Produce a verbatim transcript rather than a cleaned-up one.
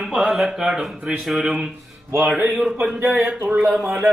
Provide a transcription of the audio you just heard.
പാലക്കാടും തൃശ്ശൂരും വാഴയൂർ പഞ്ചായത്തുള്ള മല.